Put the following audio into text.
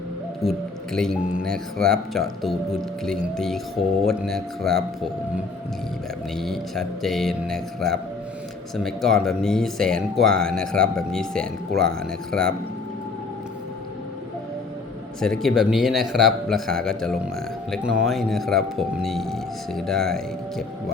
อุดกริ่งนะครับ เจาะตูดอุดกริ่งตีโค้ดนะครับผมนี่แบบนี้ชัดเจนนะครับ สมัยก่อนแบบนี้แสนกว่านะครับ แบบนี้แสนกว่านะครับ เศรษฐกิจแบบนี้นะครับ ราคาก็จะลงมาเล็กน้อยนะครับ ผมนี่ซื้อได้เก็บไว้